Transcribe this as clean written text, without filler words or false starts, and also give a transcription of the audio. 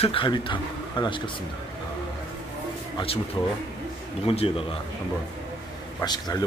특갈비탕 하나 시켰습니다. 아침부터 묵은지에다가 한번 맛있게 달려.